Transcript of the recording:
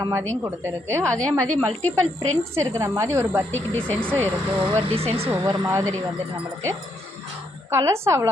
மாதிரியும் கொடுத்துருக்கு. அதே மாதிரி மல்டிபிள் பிரிண்ட்ஸ் இருக்கிற மாதிரி ஒரு பத்திக் டிசைன்ஸும் இருக்குது. ஒவ்வொரு டிசைன்ஸும் ஒவ்வொரு மாதிரி வந்துட்டு நம்மளுக்கு கலர்ஸ் அவ்வளோ.